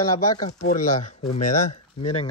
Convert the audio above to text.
Las vacas por la humedad. Miren.